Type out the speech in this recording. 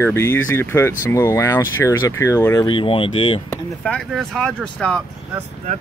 It'd be easy to put some little lounge chairs up here or whatever you'd want to do. And the fact that it's hydrostop, that's